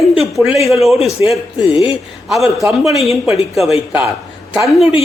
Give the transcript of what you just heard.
2 பிள்ளைகளோடு சேர்த்து அவர் கம்பனையும் படிக்க வைத்தார். தன்னுடைய